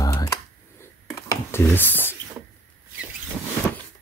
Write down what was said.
This.